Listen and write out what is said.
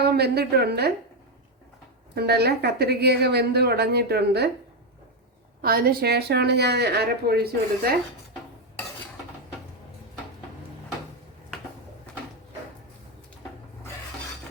വെന്തിട്ടുണ്ട് ഉണ്ടല്ലേ, കത്തിരിക്കയൊക്കെ വെന്ത് ഉടഞ്ഞിട്ടുണ്ട്. അതിന് ശേഷമാണ് ഞാൻ അരപ്പൊഴിച്ചു കൊടുത്തത്.